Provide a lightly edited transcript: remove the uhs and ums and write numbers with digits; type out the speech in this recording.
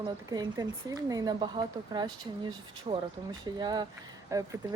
Воно таке інтенсивне і набагато краще, ніж вчора, тому що я подивилася.